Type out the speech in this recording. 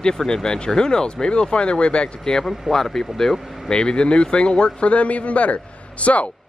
Different adventure. Who knows? Maybe they'll find their way back to camping. A lot of people do. Maybe the new thing will work for them even better. So,